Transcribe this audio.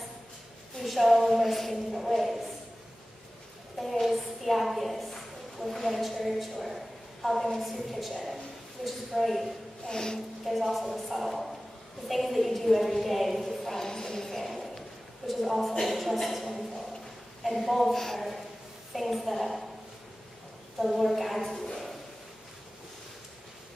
We show mercy in different ways. There's the obvious, working at a church or helping a soup kitchen, which is great. And there's also the subtle, the things that you do every day with your friends and your family, which is also just as wonderful. And both are things that the Lord guides you in.